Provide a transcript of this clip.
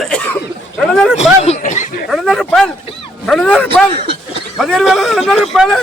200 రూపాయలు, 200 రూపాయలు, 200 రూపాయలు, 15,200 రూపాయలు.